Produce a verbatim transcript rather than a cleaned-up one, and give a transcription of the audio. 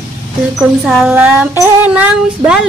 Waalaikumsalam. Eh, Nang, wis bali.